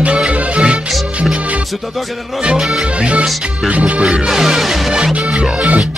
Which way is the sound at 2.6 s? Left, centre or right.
Centre.